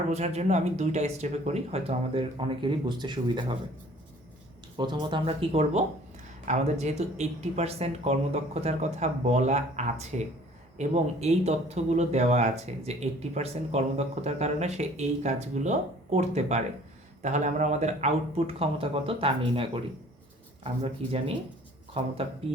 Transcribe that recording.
বোঝার জন্য আমি দুইটা স্টেপে করি, হয়তো আমাদের অনেকেরই বুঝতে সুবিধা হবে। প্রথমত আমরা কি করব, আমাদের যেহেতু 80% কর্মদক্ষতার কথা বলা আছে এবং এই তথ্যগুলো দেওয়া আছে যে 80% কর্মদক্ষতার কারণে সে এই কাজগুলো করতে পারে, তাহলে আমরা আমাদের আউটপুট ক্ষমতা কত তা নির্ণয় করি। আমরা কি জানি, ক্ষমতা পি।